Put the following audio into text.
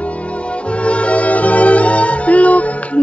Look.